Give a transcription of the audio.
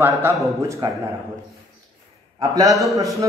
वार्ता बहुभुज काढणार आहोत. आपल्याला जो प्रश्न